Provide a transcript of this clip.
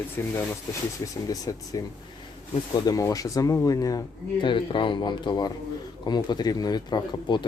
7 96 87. Ми складемо ваше замовлення та відправимо вам товар. Кому потрібна відправка по